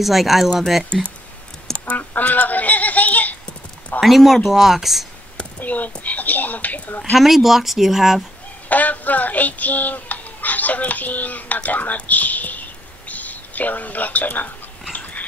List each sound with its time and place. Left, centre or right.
0.0 s speech: centre
1.9 s a sound: left
4.0 s speech: centre
5.6 s speech: left
7.2 s speech: centre
8.6 s a sound: left